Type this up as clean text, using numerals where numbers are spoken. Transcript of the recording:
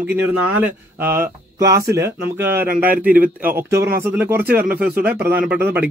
നമുക്കിനി ഒരു 4 ക്ലാസ്സിൽ നമുക്ക് 2020 ഒക്ടോബർ മാസത്തിലെ കുറച്ച് കറണ്ട് അഫയേഴ്സ് കൂടെ പ്രധാനപ്പെട്ടത്.